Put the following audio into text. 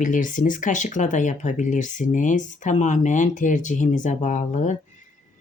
Bilirsiniz. Kaşıkla da yapabilirsiniz. Tamamen tercihinize bağlı.